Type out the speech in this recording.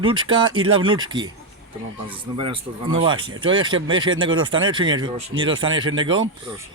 Wnuczka i dla wnuczki. To mam pan z numerem 112. No właśnie, to jeszcze jednego dostanę, czy nie? Proszę. Nie dostaniesz jednego? Proszę.